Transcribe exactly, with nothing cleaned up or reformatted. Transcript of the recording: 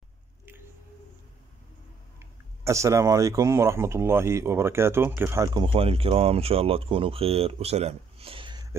السلام عليكم ورحمة الله وبركاته. كيف حالكم إخواني الكرام؟ إن شاء الله تكونوا بخير وسلامة.